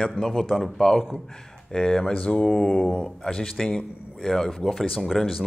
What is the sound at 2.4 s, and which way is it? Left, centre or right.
A man's voice, centre.